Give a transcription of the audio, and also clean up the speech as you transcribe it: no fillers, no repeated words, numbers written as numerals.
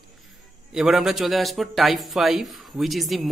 এবার আমরা চলে আসবো type 5, which is the